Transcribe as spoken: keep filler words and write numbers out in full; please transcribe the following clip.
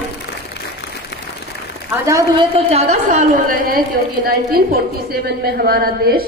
आजाद हुए तो ज्यादा साल हो गए हैं, क्योंकि उन्नीस सौ सैंतालीस में हमारा देश।